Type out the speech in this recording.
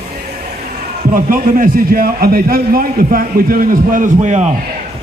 But I've got the message out, and they don't like the fact we're doing as well as we are.